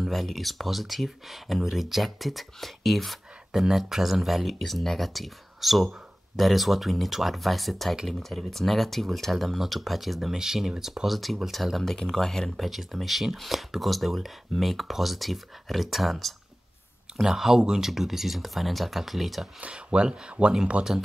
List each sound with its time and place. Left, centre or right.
0.0 s speech: centre
19.6 s speech: right
20.9 s speech: centre